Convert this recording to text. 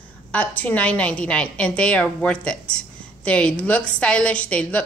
Up to $9.99, and they are worth it. They look stylish, they look